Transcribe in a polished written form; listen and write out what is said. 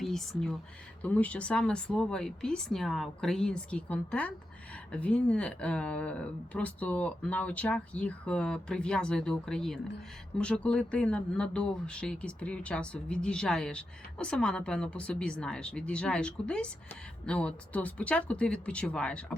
Пісню, тому що саме слово і пісня, український контент, він просто на очах їх прив'язує до України. Тому що коли ти на довший якийсь період часу від'їжджаєш, ну, сама, напевно, по собі знаєш, від'їжджаєш кудись, от, то спочатку ти відпочиваєш, а